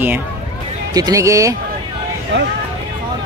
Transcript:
हैं। कितने के ये?